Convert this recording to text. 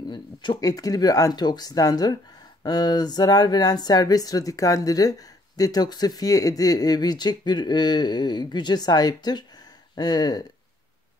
Çok etkili bir antioksidandır. Zarar veren serbest radikalleri detoksifiye edebilecek bir güce sahiptir.